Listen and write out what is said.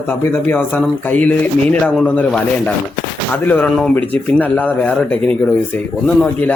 തപ്പി തപ്പി അവസാനം കയ്യിൽ മീനിടാൻ കൊണ്ടുവന്നൊരു വലയുണ്ടായിരുന്നു, അതിലൊരെണ്ണവും പിടിച്ച്. പിന്നെ അല്ലാതെ വേറെ ടെക്നിക്കോടെ യൂസ് ചെയ്യും. ഒന്നും നോക്കിയില്ല.